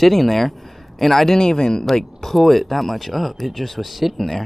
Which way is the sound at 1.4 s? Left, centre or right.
Left.